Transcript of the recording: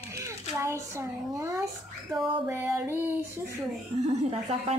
Rasanya strawberry susu. Rasakan.